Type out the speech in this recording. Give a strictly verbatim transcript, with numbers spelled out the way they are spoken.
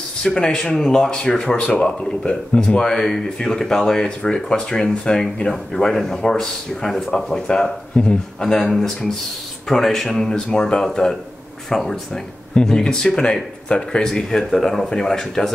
Supination locks your torso up a little bit. That's Mm-hmm. why if you look at ballet, it's a very equestrian thing. You know, you're riding a horse, you're kind of up like that. Mm-hmm. And then this comes, pronation is more about that frontwards thing. Mm-hmm. You can supinate that crazy hit that I don't know if anyone actually does.